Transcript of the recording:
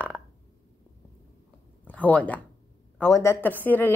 هو ده التفسير اللي.